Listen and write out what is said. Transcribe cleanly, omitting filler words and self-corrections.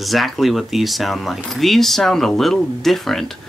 Exactly what these sound like. These sound a little different.